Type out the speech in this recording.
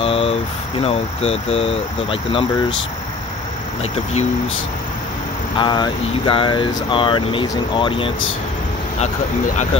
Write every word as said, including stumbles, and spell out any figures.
Of, you know, the, the, the like the numbers, like the views. Uh, you guys are an amazing audience. I couldn't, I couldn't.